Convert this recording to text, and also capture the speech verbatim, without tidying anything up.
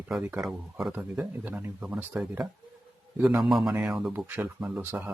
ಪ್ರಾಧಿಕಾರವು ಹೊರತಂದಿದೆ. ಇದನ್ನು ನೀವು ಗಮನಿಸ್ತಾ ಇದ್ದೀರಾ. ಇದು ನಮ್ಮ ಮನೆಯ ಒಂದು ಬುಕ್ ಶೆಲ್ಫ್ನಲ್ಲೂ ಸಹ.